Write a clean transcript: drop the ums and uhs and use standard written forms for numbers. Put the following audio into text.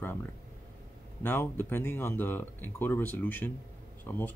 Parameter. Now, depending on the encoder resolution, so our most